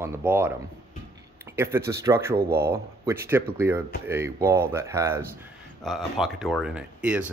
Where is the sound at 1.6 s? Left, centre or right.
Centre.